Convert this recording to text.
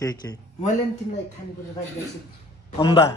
के? मैले नि तिमीलाई खानेकुरा राखिदिएको छु। अम्बा।